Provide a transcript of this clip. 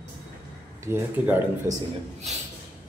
ये है कि गार्डन फेसिंग है।